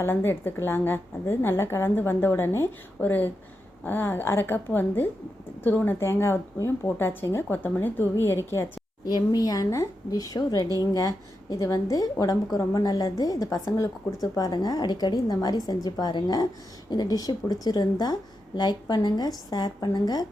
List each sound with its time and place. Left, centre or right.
0.0 s a woman's voice: left
9.0 s a woman's voice: left